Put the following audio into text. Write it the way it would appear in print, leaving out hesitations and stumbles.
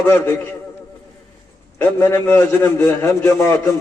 Beraberdik. Hem benim müezzinimdi hem cemaatim.